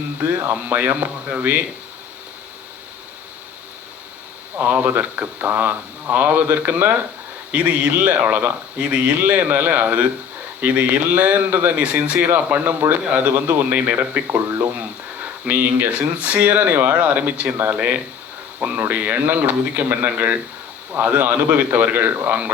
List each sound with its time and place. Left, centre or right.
0.5 s speech: right
4.5 s speech: right